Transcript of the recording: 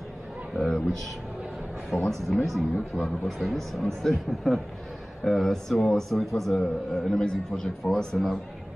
Which for once is amazing, to have a boss like this on stage. So it was an amazing project for us, and I